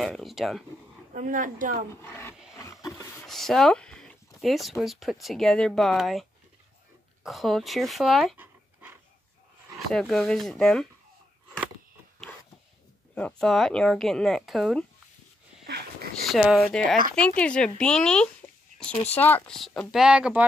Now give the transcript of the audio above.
He's dumb. I'm not dumb. So, this was put together by Culturefly. So go visit them. I thought y'all are getting that code. So there, I think there's a beanie, some socks, a bag, a bottle.